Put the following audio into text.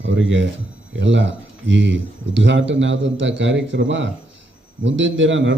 ಅವರಿಗೆ ಎಲ್ಲ ಈ ಉದ್ಘಾಟನೆ ಆದಂಥ ಕಾರ್ಯಕ್ರಮ ಮುಂದಿನ ದಿನ.